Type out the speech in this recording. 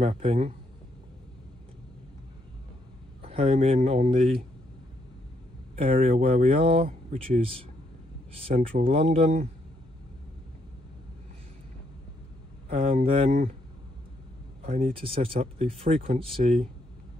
Mapping, home in on the area where we are, which is central London, and then I need to set up the frequency.